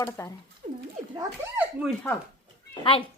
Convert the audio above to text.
તારે. હાલ.